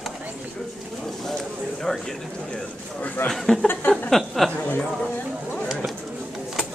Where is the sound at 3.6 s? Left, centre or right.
Left.